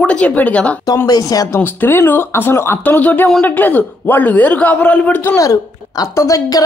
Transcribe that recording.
కూడా చెప్పాడు కదా, 90% స్త్రీలు అసలు అత్తలతోటే ఉండట్లేదు, వాళ్ళు వేరు కాపురాలు పెడుతున్నారు. అత్త దగ్గర.